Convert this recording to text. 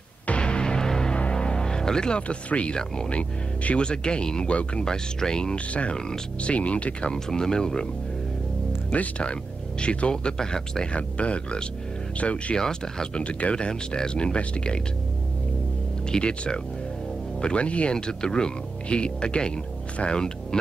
A little after 3 that morning, she was again woken by strange sounds seeming to come from the millroom. This time, she thought that perhaps they had burglars, so she asked her husband to go downstairs and investigate. He did so, but when he entered the room, he again found